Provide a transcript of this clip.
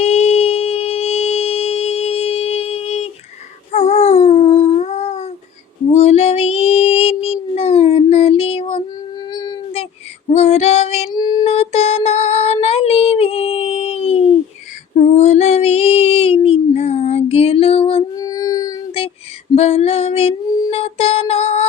ಆ ಒಲವೇ ನಿನ್ನ ನಲಿವೊಂದೆ ವರವೆನ್ನುತ ನಲಿವೆ, ಒಲವೇ ನಿನ್ನ ಗೆಲುವೊಂದೆ ಬಲವೆನ್ನುತ.